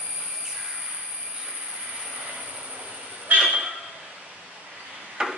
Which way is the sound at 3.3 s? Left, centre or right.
Right.